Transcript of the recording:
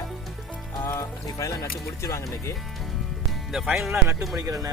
ஃபைனலாக நட்டு முடிச்சிருவாங்க இன்றைக்கி. இந்த ஃபைனலாக நட்டு முடிக்கிற.